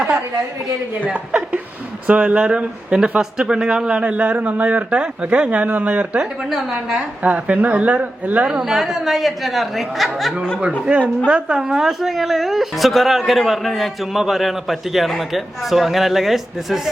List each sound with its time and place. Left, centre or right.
1.0 s speech: right
6.5 s a woman's voice: centre
7.2 s speech: right
8.6 s a woman's voice: centre
11.3 s a woman's voice: centre